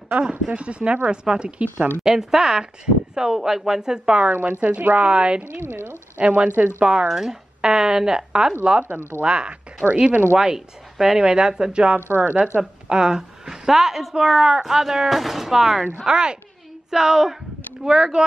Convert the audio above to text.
Oh, there's just never a spot to keep them. In fact, so like one says barn, one says ride. Can you move? And one says barn. And I love them black or even white. But anyway, that's a job for, that is for our other barn. All right, so we're going.